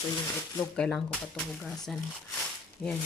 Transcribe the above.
Ito yung itlog, kailangan ko pa ito hugasan. Yan.